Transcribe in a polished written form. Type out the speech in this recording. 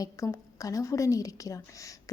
அமைக்கும் கனவுடன் இருக்கிறான்.